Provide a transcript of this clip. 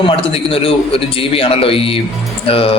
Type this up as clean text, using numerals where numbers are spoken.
അടുത്ത് നിൽക്കുന്ന ഒരു ജീവിയാണല്ലോ ഈ.